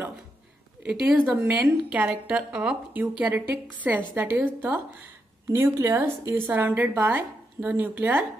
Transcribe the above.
It is the main character of eukaryotic cells, that is the nucleus is surrounded by the nuclear